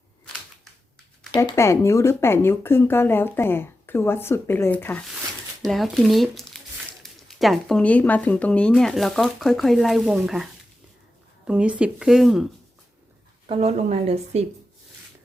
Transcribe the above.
ได้ 8 นิ้วหรือ 8 นิ้วครึ่งก็แล้วแต่คือวัดสุดไปเลยค่ะ แล้วทีนี้ จากตรงนี้มาถึงตรงนี้เนี่ยเราก็ค่อยๆไล่วงค่ะ ตรงนี้10ครึ่ง ก็ลดลงมาเหลือ10